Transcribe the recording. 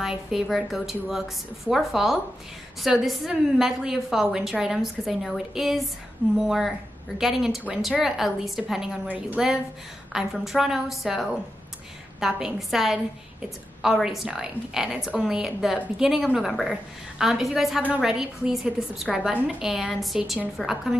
My favorite go-to looks for fall. So this is a medley of fall winter items because I know it is more, we're getting into winter, at least depending on where you live. I'm from Toronto, so that being said, it's already snowing and it's only the beginning of November. If you guys haven't already, please hit the subscribe button and stay tuned for upcoming